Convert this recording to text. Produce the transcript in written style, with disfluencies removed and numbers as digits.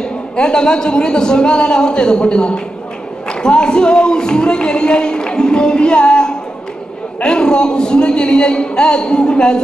Ee dhammaan Jamhuuriyadda Somaliland ee hortayda fadhida, taasi oo uu suuro geliyey guddoomiyaha Ciro, uu suuro geliyey, aad buu ugu mahadsan.